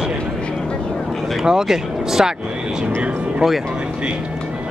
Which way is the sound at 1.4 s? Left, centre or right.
Centre.